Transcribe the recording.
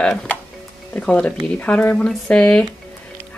They call it a beauty powder, I want to say.